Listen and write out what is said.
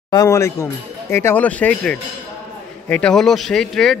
আসসালামু আলাইকুম। এটা হলো সেই ট্রেড, এটা হলো সেই ট্রেড।